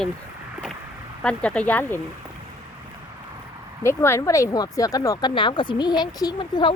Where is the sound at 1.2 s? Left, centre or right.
Centre.